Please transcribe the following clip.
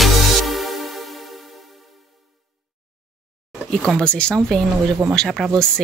E como vocês estão vendo, hoje eu vou mostrar pra vocês.